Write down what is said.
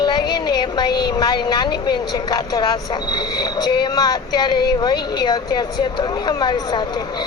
લાગી ને એમાં એ મારી નાની બેન છે કાતર આશા, જે એમાં અત્યારે એ વહી ગઈ, અત્યારે છે તો નહીં અમારી સાથે.